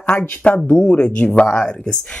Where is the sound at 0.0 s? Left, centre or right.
Left.